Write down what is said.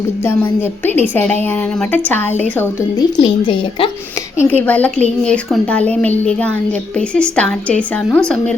ఊడుద్దామని చెప్పి డిసైడ్ అయ్యాను అనమాట. చాలా డేస్ అవుతుంది క్లీన్ చేయక, ఇంకా ఇవాళ క్లీన్ చేసుకుంటాలే మెల్లిగా అని చెప్పేసి స్టార్ట్ చేశాను. సో మీరు